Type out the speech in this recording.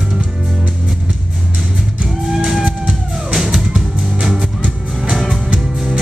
(no speech)